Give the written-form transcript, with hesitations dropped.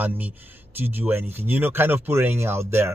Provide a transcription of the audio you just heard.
me to do anything, you know, kind of putting it out there.